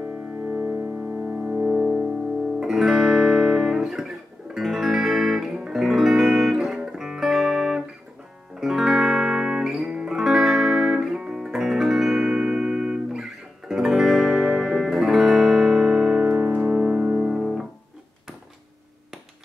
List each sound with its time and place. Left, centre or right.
0.0 s music: right
2.6 s music: centre
14.3 s music: centre
14.6 s music: centre
16.3 s piano: right
16.6 s piano: centre
17.4 s music: centre